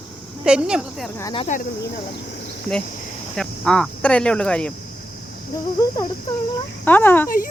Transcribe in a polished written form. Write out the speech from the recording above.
തെന്നും. അതിനകത്തായിരുന്നു മീനുള്ളത്. ദേ. ആ, അത്രയല്ലേ ഉള്ളു കാര്യം. ആണോ?